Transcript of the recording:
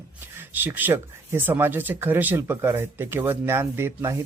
शिक्षक हे समाजाचे खरे शिल्पकार आहेत. ते केवळ ज्ञान देत नाहीत.